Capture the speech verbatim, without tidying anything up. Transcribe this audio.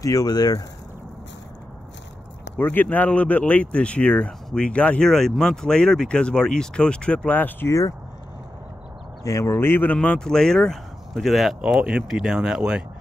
Over there. We're getting out a little bit late this year. We got here a month later because of our East Coast trip last year. And we're leaving a month later. Look at that, all empty down that way.